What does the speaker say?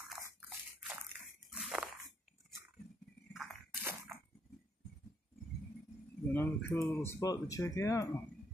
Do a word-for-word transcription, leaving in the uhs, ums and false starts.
Another cool little spot to check out.